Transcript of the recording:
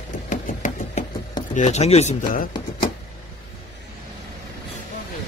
예, 잠겨 있습니다.